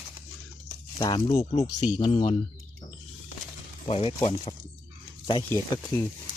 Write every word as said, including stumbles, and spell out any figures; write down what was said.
สามลูกลูกสี่งอนงอนๆปล่อยไว้ก่อนครับ สาเหตุก็คือ